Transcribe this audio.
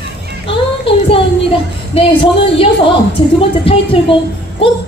아, 감사합니다. 네, 저는 이어서 제 두 번째 타이틀곡 꽃.